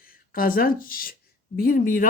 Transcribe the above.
Kazanç bir miras.